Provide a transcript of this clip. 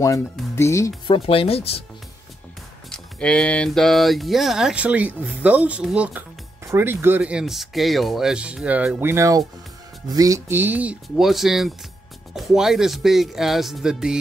1D from Playmates. And yeah, actually, those look pretty good in scale. As we know, the E wasn't quite as big as the D.